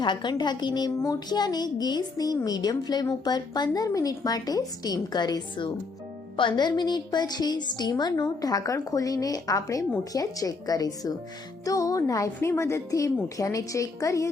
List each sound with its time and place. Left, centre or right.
0.0 s a woman's voice: left
3.2 s speech: left
3.8 s a woman's voice: left
6.6 s a woman's voice: left
8.2 s a woman's voice: left